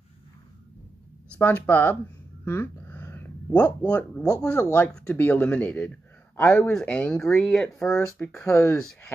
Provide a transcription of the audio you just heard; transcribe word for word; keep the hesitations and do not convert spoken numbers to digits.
SpongeBob, hmm? What, what, what was it like to be eliminated? I was angry at first because